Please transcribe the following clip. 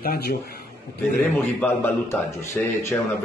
Vedremo chi va al ballottaggio, se c'è una.